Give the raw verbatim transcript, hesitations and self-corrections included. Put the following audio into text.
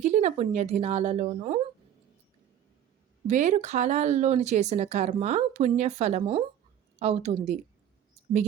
మిగిలిన పుణ్యదినాలలోనూ వేరు కాలాలలోని చేసిన కర్మ పుణ్యఫలము అవుతుంది.